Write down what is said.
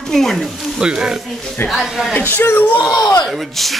Look at that. It should have won! It would.